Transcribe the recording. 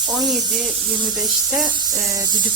17.25'te düdük.